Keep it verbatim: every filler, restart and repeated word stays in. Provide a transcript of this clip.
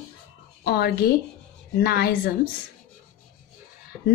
Organisms.